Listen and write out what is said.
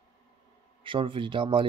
Schon für die damalige.